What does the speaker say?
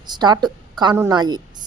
Start కానున్నాయి.